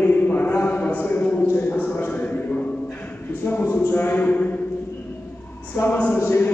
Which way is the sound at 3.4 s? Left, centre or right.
Left.